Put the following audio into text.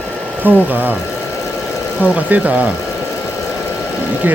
파워가 세다. 이게.